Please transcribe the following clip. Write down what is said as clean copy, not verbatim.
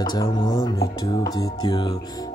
Don't want me to with you.